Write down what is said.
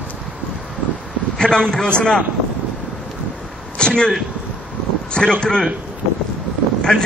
해방되었으나 친일 세력들을 단지.